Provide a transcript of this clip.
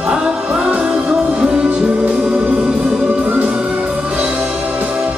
I find complete you.